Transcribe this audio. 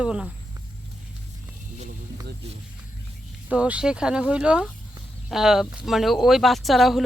না। তো সেখানে হইলো মানে ওই বাচ্চারা হলো।